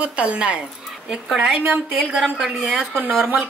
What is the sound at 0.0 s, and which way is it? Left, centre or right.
Speech, right.